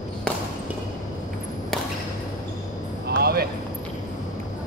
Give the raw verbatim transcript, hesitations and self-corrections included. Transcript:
Abi.